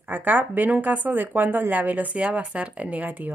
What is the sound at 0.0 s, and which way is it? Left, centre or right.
Speech, right.